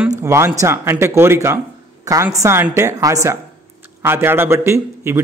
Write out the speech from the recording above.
వాంఛ అంటే కోరిక, కాంక్ష అంటే ఆశ. ఆ తేడా బట్టి ఈ.